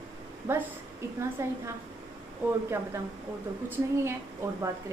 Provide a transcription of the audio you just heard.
बस इतना सा ही था, और क्या बताऊँ, और तो कुछ नहीं है। और बात करें।